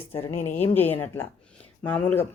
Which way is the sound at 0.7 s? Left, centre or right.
Centre.